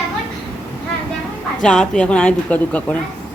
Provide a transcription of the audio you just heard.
যা তুই এখন আয় দুক্কা দুক্কা করে।